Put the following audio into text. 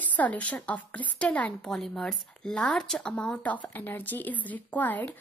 Dissolution of crystalline polymers, large amount of energy is required.